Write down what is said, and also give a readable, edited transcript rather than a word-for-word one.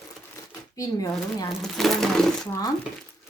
Bilmiyorum yani, hatırlamıyorum şu an.